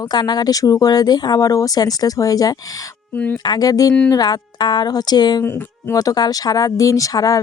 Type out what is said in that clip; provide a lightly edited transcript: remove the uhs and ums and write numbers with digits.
কান্নাকাটি শুরু করে দেয়, আবার ও সেন্সলেস হয়ে যায়। আগের দিন রাত আর হচ্ছে গতকাল সারা দিন সারা।